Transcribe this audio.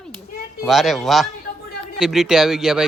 વારે વાહ, સેલિબ્રિટી આવી ગયા ભાઈ.